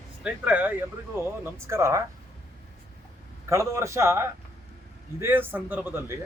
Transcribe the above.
ಸ್ನೇಹಿತರೆ, ಎಲ್ರಿಗೂ ನಮಸ್ಕಾರ. ಕಳೆದ ವರ್ಷ ಇದೇ ಸಂದರ್ಭದಲ್ಲಿ.